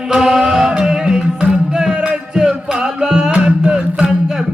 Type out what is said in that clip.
சங்கரச்சு பால்வாத்து தங்கம்.